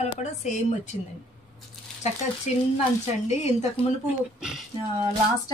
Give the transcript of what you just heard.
కూడా సేమ్ వచ్చిందండి. చక్కగా చిన్న అంచండి. ఇంతకు మునుపు లాస్ట్.